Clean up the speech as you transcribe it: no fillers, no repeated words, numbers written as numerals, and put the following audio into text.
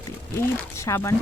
এই সাবান।